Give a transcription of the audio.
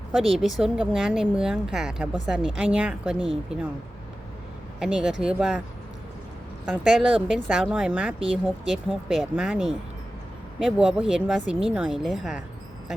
พอดีไปซนกับงานในเมืองค่ะ ถ้าบ่ซั้นนี่อะยะกว่านี้พี่น้อง อันนี้ก็ถือว่า ตั้งแต่เริ่มเป็นสาวน้อยมาปี 67 68 มานี่ แม่บัวบ่เห็นว่าสิมีหน่อยเลยค่ะ